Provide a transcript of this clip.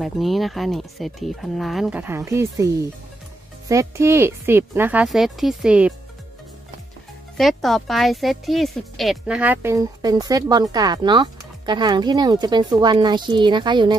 แบบนี้นะคะนี่เศรษฐีพันล้านกระถางที่4เซตที่10นะคะเซตที่10เซตต่อไปเซตที่11นะคะเป็นเซตบอลกราบเนาะกระถางที่1จะเป็นสุวรรณนาคีนะคะอยู่ใน